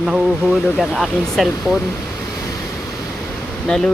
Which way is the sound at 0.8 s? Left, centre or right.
Centre.